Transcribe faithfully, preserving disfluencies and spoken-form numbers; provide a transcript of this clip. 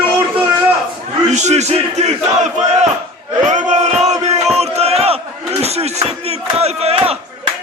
Ortaya. Üçlü çektim tayfaya. Ömer abi ortaya. Üçlü çektim tayfaya.